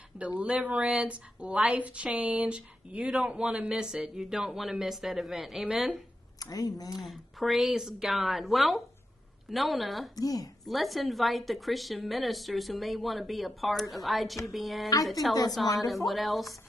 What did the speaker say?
Deliverance, life change. You don't want to miss it. You don't want to miss that event. Amen? Amen. Praise God. Well, Nona, yeah, let's invite the Christian ministers who may want to be a part of IGBN, the telethon, and what else.